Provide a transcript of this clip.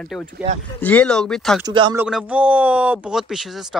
घंटे हो चुके हैं, ये लोग भी थक चुके हैं। हम लोगों ने वो बहुत पीछे से।